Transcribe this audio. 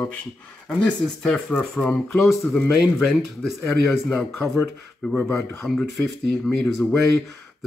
Option. And this is tephra from close to the main vent. This area is now covered. We were about 150 meters away.